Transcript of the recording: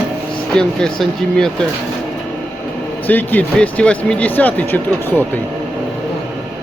Стенкой сантиметр. Це який? 280 чи 300?